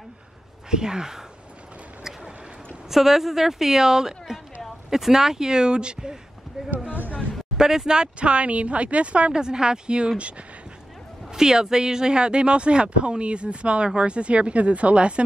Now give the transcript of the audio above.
Yeah. So this is their field. It's not huge, but it's not tiny. Like, this farm doesn't have huge fields. They mostly have ponies and smaller horses here because it's a lesson.